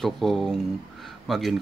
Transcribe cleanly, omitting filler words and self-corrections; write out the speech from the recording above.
Kong mag.